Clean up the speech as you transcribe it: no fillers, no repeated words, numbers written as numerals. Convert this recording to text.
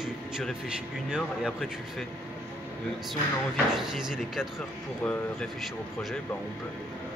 Tu réfléchis une heure et après tu le fais. Si on a envie d'utiliser les 4 heures pour réfléchir au projet, bah on peut.